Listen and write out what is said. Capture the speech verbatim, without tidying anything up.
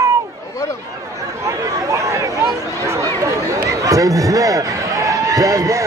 Takes the snap. Drives back.